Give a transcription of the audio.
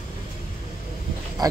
I